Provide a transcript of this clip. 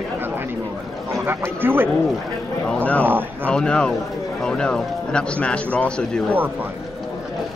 At any moment. Oh, that might do it! Ooh. Oh no. Oh no. Oh no. An up smash would also do it. Horrifying.